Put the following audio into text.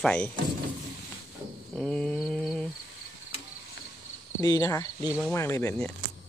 ไฟ ดีนะคะ ดีมากๆเลยแบบเนี้ย